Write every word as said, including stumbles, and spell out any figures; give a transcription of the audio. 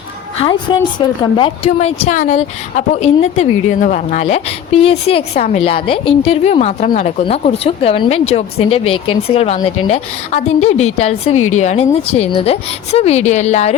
Hi friends, welcome back to my channel. അപ്പോൾ ഇന്നത്തെ video എന്ന് പറഞ്ഞാൽ P S C exam ഇല്ലാതെ ഇന്റർവ്യൂ മാത്രം നടക്കുന്ന കുറച്ച് ഗവൺമെൻറ് ജോബ്സിന്റെ വേക്കൻസികൾ വന്നിട്ടുണ്ട്. അതിന്റെ ഡീറ്റെയിൽസ് വീഡിയോ ആണ് ഇന്ന് ചെയ്യുന്നത്. സോ വീഡിയോ എല്ലാവരും.